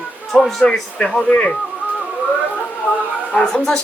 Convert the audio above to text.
처음 시작했을 때 하루에 한 3, 40.